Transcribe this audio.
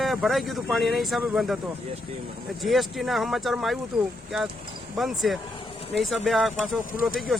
ભરાઈ ગયું હતું પાણી, એના હિસાબે બંધ હતો. જીએસટીના સમાચારમાં આવ્યું હતું કે આ બંધ છે, એના હિસાબે આ પાછો ખુલ્લો થઈ ગયો.